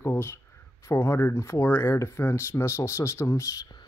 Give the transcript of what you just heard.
Vehicles, 404 air defense missile systems.